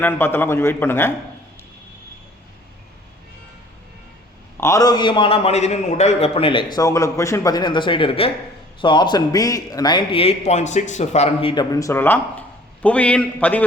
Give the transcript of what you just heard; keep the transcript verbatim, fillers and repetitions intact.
என்னன்னு பார்த்தலாம், கொஞ்சம் வெயிட் பண்ணுங்கள். ஆரோக்கியமான மனிதனின் உடல் வெப்பநிலை. ஸோ உங்களுக்கு கொஷின் பார்த்தீங்கன்னா இந்த சைடு இருக்குது. So option B ninety eight point six Fahrenheit அப்படின்னு சொல்லலாம். புவியின் பதிவு.